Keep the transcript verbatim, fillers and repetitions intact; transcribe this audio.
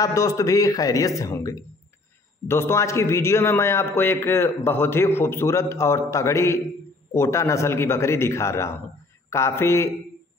आप दोस्त भी खैरियत से होंगे। दोस्तों, आज की वीडियो में मैं आपको एक बहुत ही खूबसूरत और तगड़ी कोटा नस्ल की बकरी दिखा रहा हूँ। काफ़ी।